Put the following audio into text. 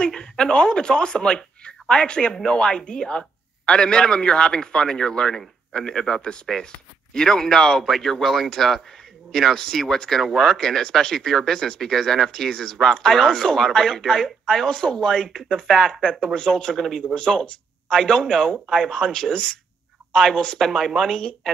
And all of it's awesome. Like, I actually have no idea. At a minimum, you're having fun and you're learning about this space. You don't know, but you're willing to, you know, see what's going to work, and especially for your business, because NFTs is wrapped around a lot of what you're doing. I also like the fact that the results are going to be the results. I don't know. I have hunches. I will spend my money and